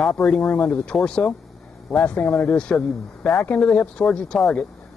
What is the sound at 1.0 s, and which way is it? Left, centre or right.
Speech, centre.